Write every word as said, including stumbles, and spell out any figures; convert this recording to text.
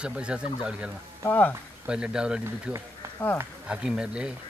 पैसा छ नि जाउली खेलमा। अँ। पहिले दाउरा डिबी थियो। अँ। हाकिमहरूले।